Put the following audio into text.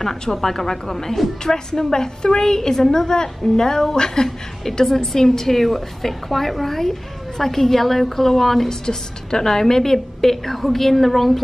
An actual bag of rags on me. Dress number 3 is another no. It doesn't seem to fit quite right. It's like a yellow colour one. It's just, don't know, maybe a bit huggy in the wrong